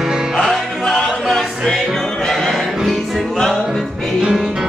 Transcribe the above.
I'm in love with my Savior, and he's in love with me.